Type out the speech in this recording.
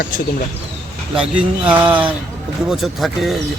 রাখছো তোমরা? লাইটিং প্রতি বছর থাকে।